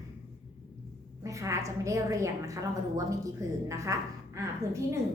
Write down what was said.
แม่ค้าอาจจะไม่ได้เรียงนะคะ เรามาดูว่ามีกี่ผืนนะคะ ผืนที่ 1